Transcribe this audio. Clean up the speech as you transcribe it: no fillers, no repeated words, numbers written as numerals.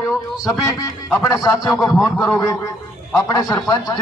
सभी अपने साथियों को फोन करोगे, अपने सरपंच।